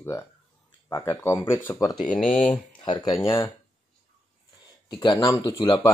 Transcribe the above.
Juga paket komplit seperti ini harganya 3678.